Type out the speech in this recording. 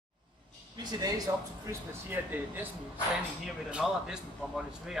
Busy days up to Christmas here at the Desmi, standing here with another Desmi pump on its way.